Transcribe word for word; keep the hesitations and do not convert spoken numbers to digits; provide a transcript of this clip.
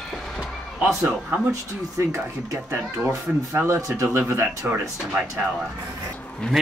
Also, how much do you think I could get that Dorfin fella to deliver that tortoise to my tower?